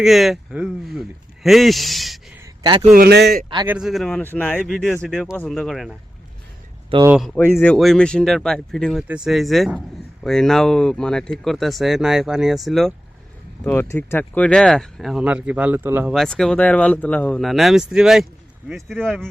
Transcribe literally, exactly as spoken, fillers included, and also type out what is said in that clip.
Hayes কাকু মানে আগের যুগের মানুষ না, এই ভিডিও সিডিও পছন্দ করে না। তো ওই যে ওই মেশিনটার পাইপ ফিটিং হইতেছে, এই যে ওই নাও মানে ঠিক করতেছে, নাই পানি আছিল তো ঠিকঠাক কইরা এখন আর কি বালু তোলা হবে। আজকে বোধহয় আর বালু তোলা হবে না, না মিস্ত্রি ভাই? মিস্ত্রি ভাই।